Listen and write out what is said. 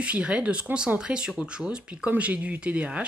Il suffirait de se concentrer sur autre chose. Puis comme j'ai du TDAH,